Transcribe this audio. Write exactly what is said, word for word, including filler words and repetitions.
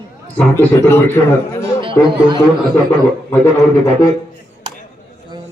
सहाचं क्षेत्ररक्षण दोन दोन दोन असं आपण मैदानावरती पाहतोय.